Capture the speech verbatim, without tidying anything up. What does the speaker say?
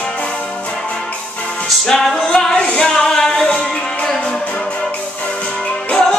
Shine a light.